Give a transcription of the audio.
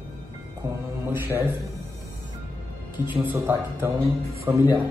Com uma chefe que tinha um sotaque tão familiar.